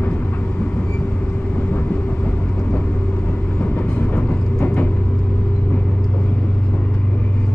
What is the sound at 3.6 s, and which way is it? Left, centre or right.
Vehicle, left.